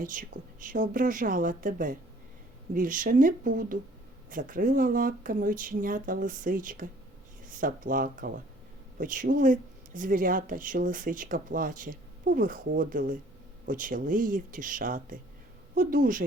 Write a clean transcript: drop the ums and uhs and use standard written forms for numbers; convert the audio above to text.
Зайчику, що ображала тебе. Більше не буду, закрила лапками оченята лисичка і заплакала. Почули звірята, що лисичка плаче, повиходили, почали її втішати. Одужай.